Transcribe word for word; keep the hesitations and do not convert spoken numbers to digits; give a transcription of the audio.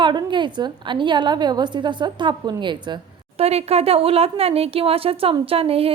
काढून घ्यायचं आणि याला व्यवस्थित असं थापून घ्यायचं. तर एखाद्या उलातण्याने किंवा अशा चमच्याने हे.